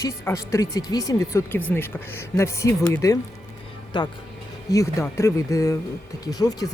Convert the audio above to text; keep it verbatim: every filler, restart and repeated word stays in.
Аж тридцять вісім відсотків знижка на всі види. Так, їх, да, три види, такі жовті.